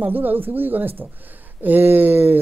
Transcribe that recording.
Más dura Lucy Woody con esto.